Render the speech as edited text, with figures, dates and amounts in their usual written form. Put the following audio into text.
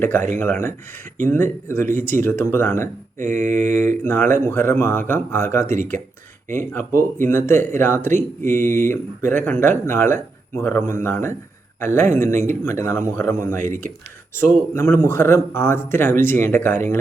കാര്യങ്ങളാണ്. ഇന്ന് ദുൽഹിജ്ജ 29 ആണ്. നാളെ മുഹറം ആകാം, ആകാതിരിക്കാം. അപ്പോൾ ഇന്നത്തെ രാത്രി ഈ പിറ കണ്ടാൽ നാളെ മുഹറം 1 ആണ്. അല്ല എന്നുണ്ടെങ്കിൽ മറ്റന്നാളെ മുഹറം 1 ആയിരിക്കും. സോ നമ്മൾ മുഹറം ആദ്യത്തെ രാവിലെ ചെയ്യേണ്ട കാര്യങ്ങൾ.